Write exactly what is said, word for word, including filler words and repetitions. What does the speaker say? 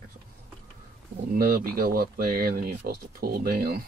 Little nub you go up there, and then you're supposed to pull down.